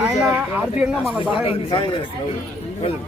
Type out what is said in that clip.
ఆయన ఆర్థికంగా మన సహాయం. సాయం చేస్తారు.